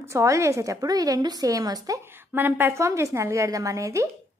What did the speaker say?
Solve చేసేటప్పుడు ఈ రెండు సేమ్ వస్తే మనం పెర్ఫామ్ చేసిన అల్గారిథం అనేది.